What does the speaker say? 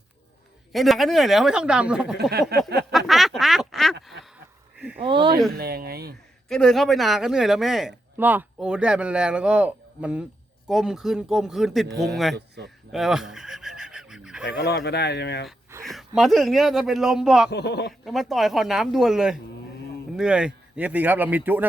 แค่เดินก็เหนื่อยแล้วไม่ต้องดำหรอก โอ้ย แรงไง แค่เดินเข้าไปนาก็เหนื่อยแล้วแม่ บ่ โอ้แดดมันแรงแล้วก็มันก้มขึ้นก้มขึ้นติดพุงไง สดๆ เออ แต่ก็รอดมาได้ใช่ไหมครับ มาถึงเนี้ยจะเป็นลมบอกจะมาต่อยขอน้ำด่วนเลย มันเหนื่อยนี่สิครับเรามีจุนะ